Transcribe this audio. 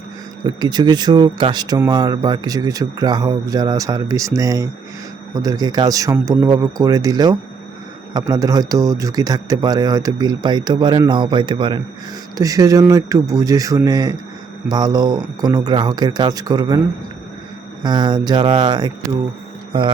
তো কিছু কিছু কাস্টমার বা কিছু কিছু গ্রাহক যারা সার্ভিস নেয়, ওদেরকে কাজ সম্পূর্ণভাবে করে দিলেও আপনাদের হয়তো ঝুঁকি থাকতে পারে, হয়তো বিল পাইতেও পারেন, নাও পাইতে পারেন। তো সেজন্য একটু বুঝে শুনে ভালো কোনো গ্রাহকের কাজ করবেন, যারা একটু।